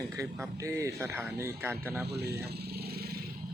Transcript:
คลิปครับที่สถานีกาญจนบุรีครับ